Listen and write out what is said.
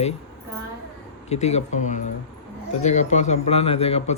काय? किती गप्पा मारणार? त्याच्या गप्पा संपला नाही, त्या गप्पा.